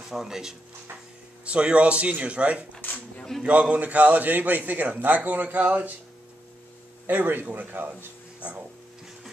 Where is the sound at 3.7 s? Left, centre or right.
Right.